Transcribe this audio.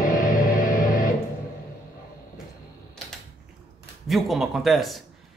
Viu como acontece?